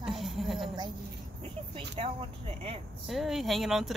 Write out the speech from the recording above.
Little leggy. We should feed that one to the ants. Yeah, he hanging on to the.